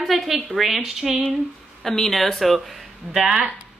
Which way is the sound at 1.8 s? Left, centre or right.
Centre.